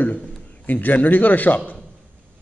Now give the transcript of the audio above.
In general, he got a shock.